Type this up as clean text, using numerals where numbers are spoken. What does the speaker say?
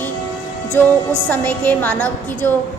जो उस समय के मानव की जो।